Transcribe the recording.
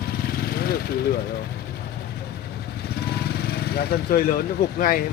Nó được thử lửa rồi. Ra sân chơi lớn nó gục ngay.